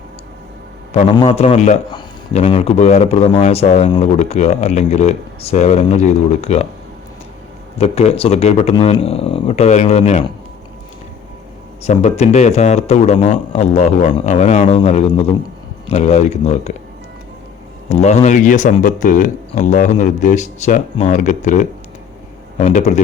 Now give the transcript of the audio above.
പണം മാത്രമല്ല, ജനങ്ങൾക്ക് ഉപകാരപ്രദമായ സാധനങ്ങൾ കൊടുക്കുക, അല്ലെങ്കിൽ സേവനങ്ങൾ ചെയ്തു കൊടുക്കുക, ഇതൊക്കെ സ്വതക്കയിൽപ്പെട്ട കാര്യങ്ങൾ തന്നെയാണ്. സമ്പത്തിന്റെ യഥാർത്ഥ ഉടമ അള്ളാഹുവാണ്. അവനാണ് നൽകുന്നതും നൽകാതിരിക്കുന്നതൊക്കെ. അള്ളാഹു നൽകിയ സമ്പത്ത് അള്ളാഹു നിർദ്ദേശിച്ച മാർഗത്തിൽ അവന്റെ